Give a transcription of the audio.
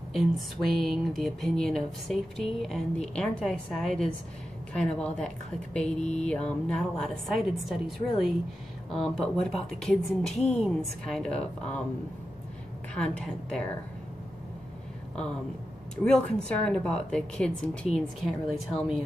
In swaying the opinion of safety, and the anti side is kind of all that clickbaity, not a lot of cited studies really, but what about the kids and teens kind of content there. Real concerned about the kids and teens can't really tell me.